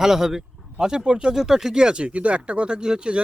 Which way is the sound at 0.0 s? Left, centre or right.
Centre.